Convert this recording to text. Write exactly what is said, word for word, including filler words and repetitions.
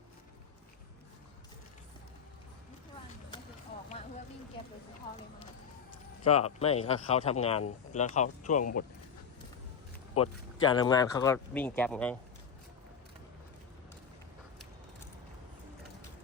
นี่คือว่าหนูน่าจะออกมาเพื่อวิ่ง Grab โดยเฉพาะเลยมั้ง ก็ไม่เขาเขาทำงานแล้วเขาช่วงหมด หมดการทำงานเขาก็วิ่ง Grab ไง